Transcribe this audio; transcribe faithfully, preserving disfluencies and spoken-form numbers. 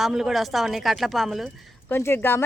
పాములు కూడా వస్తా ఉన్నాయి, కట్ల పాములు. కొంచెం గమ.